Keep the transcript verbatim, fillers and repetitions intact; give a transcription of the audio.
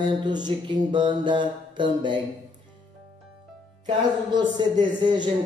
De Quimbanda também. Caso você deseje